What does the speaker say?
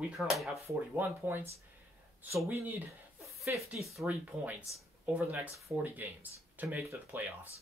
We currently have 41 points, so we need 53 points over the next 40 games to make it to the playoffs.